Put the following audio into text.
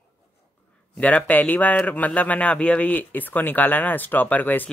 ज़रा पहली बार मतलब मैंने अभी अभी इसको निकाला ना स्टॉपर को, इसलिए।